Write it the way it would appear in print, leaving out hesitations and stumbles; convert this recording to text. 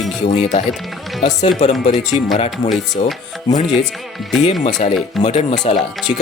घेऊन येत आहेत अस्सल परंपरेची मराठमोळी चव, म्हणजेच DM मसाले, मटन मसाला, चिकन.